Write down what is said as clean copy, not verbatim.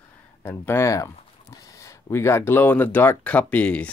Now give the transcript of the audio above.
And bam, we got glow-in-the-dark cuppies.